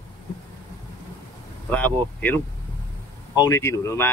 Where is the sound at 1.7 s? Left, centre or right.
Centre.